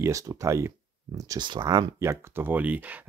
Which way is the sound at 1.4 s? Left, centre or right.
Right.